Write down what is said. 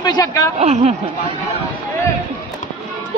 छक्का।